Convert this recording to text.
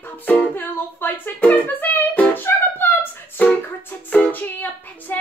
Pops, pillow fights and Christmas Eve, sugar plums, string quartets and chia pets.